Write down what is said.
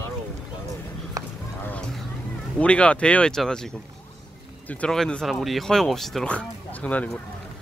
우리가 대여했잖아 지금. 지금 들어가 있는 사람 우리 허용 없이 들어가. 장난이고.